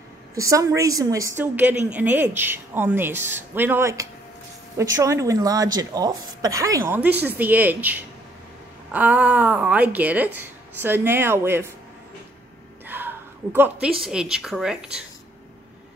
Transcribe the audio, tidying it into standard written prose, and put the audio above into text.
For some reason, we're still getting an edge on this. We're trying to enlarge it off, but hang on, this is the edge. Ah, I get it. So now we've got this edge correct.